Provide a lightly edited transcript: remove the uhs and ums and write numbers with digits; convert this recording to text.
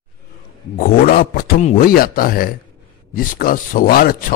घोड़ा प्रथम वही आता है जिसका सवार अच्छा।